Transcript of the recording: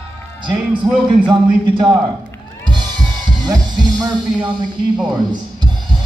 James Wilkins on lead guitar. Lexi Murphy on the keyboards.